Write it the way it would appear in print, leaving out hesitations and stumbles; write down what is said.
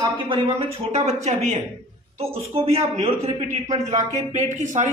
आपके परिवार में छोटा बच्चा भी है तो उसको भी आप न्यूरोथेरेपी ट्रीटमेंट दिला के पेट की सारी